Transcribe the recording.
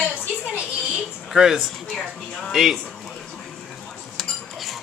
He's gonna eat. Chris, We are beyond. Eat.